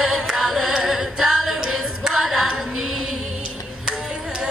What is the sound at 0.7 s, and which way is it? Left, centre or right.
A capella, centre.